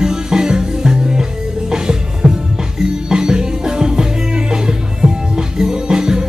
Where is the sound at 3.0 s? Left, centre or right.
Centre.